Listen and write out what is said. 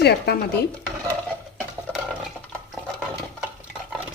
ചേർത്താൽ മതി.